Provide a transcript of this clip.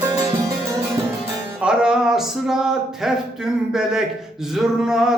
Ara sıra tef dümbelek, zurna.